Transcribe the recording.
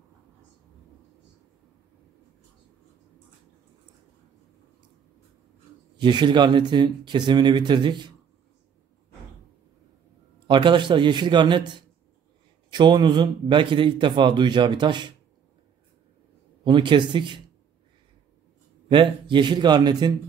Yeşil garnetin kesimini bitirdik. Arkadaşlar, yeşil garnet çoğunuzun belki de ilk defa duyacağı bir taş. Bunu kestik. Ve yeşil garnetin